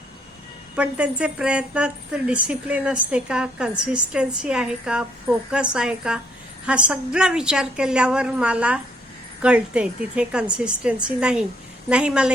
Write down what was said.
पण त्यांचे प्रयत्नात डिसिप्लिन असते का, कन्सिस्टन्सी आहे का, फोकस आहे का, हा सगळा विचार केल्यावर मला कळते तिथे कन्सिस्टन्सी नाही. नाही मला.